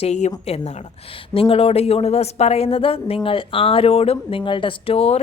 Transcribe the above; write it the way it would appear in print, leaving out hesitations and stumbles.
ചെയ്യും എന്നാണ് നിങ്ങളോട് യൂണിവേഴ്സ് പറയുന്നത്. നിങ്ങൾ ആരോടും നിങ്ങളുടെ സ്റ്റോറി.